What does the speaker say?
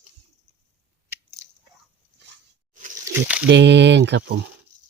เห็ดแดงครับผม